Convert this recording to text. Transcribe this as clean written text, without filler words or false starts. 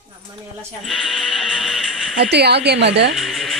ಅದು ಯಾವ ಗೇಮ್ ಅದ?